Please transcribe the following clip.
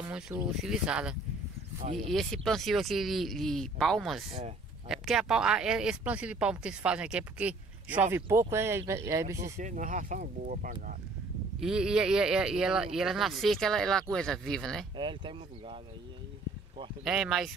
Muito utilizada. E esse plantio aqui de palmas, é porque esse plantio de palmas que eles fazem aqui é porque chove pouco, porque não é ração boa para gado. E ela na seca, ela aguenta viva, né? É, ele tem muito gado aí corta. É, mas